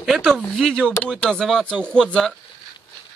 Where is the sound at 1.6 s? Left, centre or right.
Centre.